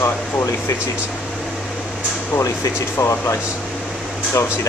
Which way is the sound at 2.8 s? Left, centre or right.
Left.